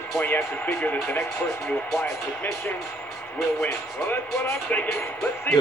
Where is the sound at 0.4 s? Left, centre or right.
Left.